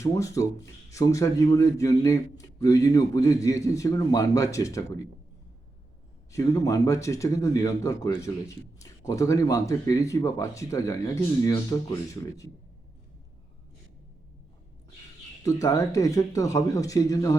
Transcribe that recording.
সমস্ত সংসার জীবনের জন্যে প্রয়োজনীয় উপদেশ দিয়েছেন, সেগুলো মানবার চেষ্টা করি। সেগুলো মানবার চেষ্টা কিন্তু নিরন্তর করে চলেছি। কতখানি মানতে পেরেছি বা পারছি তা জানি না, কিন্তু নিরন্তর করে চলেছি। তো তার একটা এফেক্ট তো হবে, সেই জন্য।